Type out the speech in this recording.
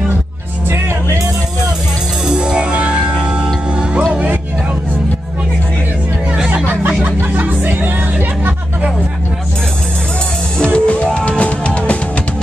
Damn, man, I love it. Whoa, Iggy, that was... Did you see that?